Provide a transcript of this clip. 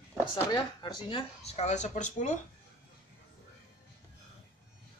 Besar ya RC-nya, skala 1/10.